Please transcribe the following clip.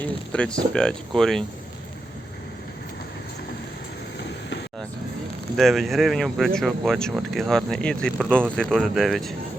І 35 корінь. Так, 9 гривень бурячок, бачимо, такий гарний. І цей продовгостий теж 9.